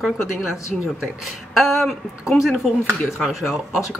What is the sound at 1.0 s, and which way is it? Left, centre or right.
Speech, centre.